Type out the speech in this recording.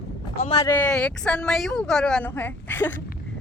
અમારે એક્શનમાં એવું કરવાનું હે.